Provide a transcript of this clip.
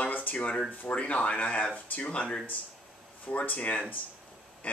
With 249, I have 200s, 4 tens, and